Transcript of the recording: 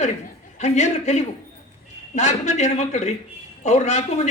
ಹಂಗೇನ್ರ ಕಲಿಬೇಕು. ನಾಲ್ಕು ಮಂದಿ ಹೆಣ್ಮಕ್ಳು ರೀ, ಅವ್ರು ನಾಲ್ಕು ಮಂದಿ.